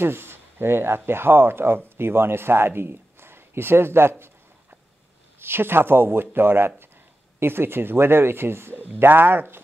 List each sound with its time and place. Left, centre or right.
0.0 s a man's voice: right
5.4 s speech: right